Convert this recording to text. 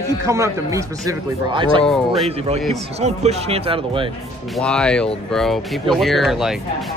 Keep coming up to me specifically, bro. It's like crazy, bro. Like, someone push Chance out of the way. Wild, bro. People here like.